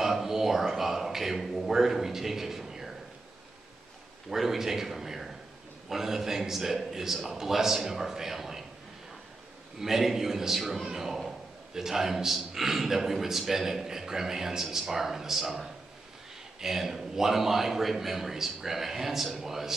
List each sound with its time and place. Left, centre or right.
0.0 s speech: centre
4.3 s a man's voice: centre
9.8 s a man's voice: centre